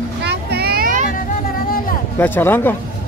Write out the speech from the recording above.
Café. La charanga.